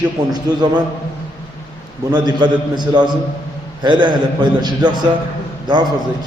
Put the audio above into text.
Konuştuğu zaman buna dikkat etmesi lazım. Hele hele paylaşacaksa daha fazla.